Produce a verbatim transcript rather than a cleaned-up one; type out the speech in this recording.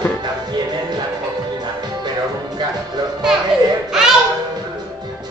También en la cocina, pero nunca los pone en el corral.